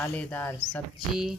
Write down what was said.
मसालेदार सब्जी।